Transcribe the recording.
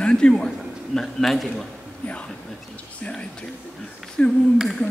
91. 91. Yeah. Yeah, I think.